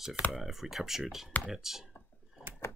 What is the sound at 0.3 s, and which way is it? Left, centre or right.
Speech, centre.